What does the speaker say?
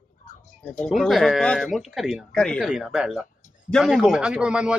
Comunque è molto carina, bella. Diamo un voto. Anche come manuale.